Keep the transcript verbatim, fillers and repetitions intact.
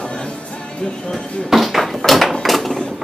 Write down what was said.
You have cards too.